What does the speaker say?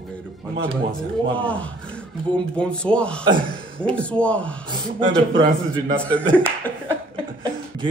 Mademoiselle。 Bonsoir. Bonsoir。なんでフランス人になってんだよ。